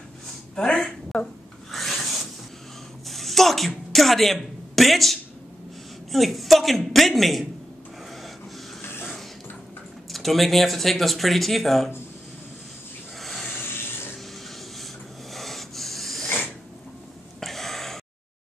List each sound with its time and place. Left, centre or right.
0.6 s a woman's voice: centre
1.7 s filing: centre
3.1 s a sound: centre
6.1 s speech: centre
10.1 s speech: centre
13.2 s snake: centre
13.5 s a sound: left
15.3 s rub: centre
17.4 s gasp: centre